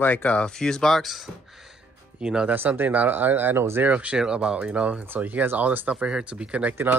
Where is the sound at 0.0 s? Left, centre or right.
Centre.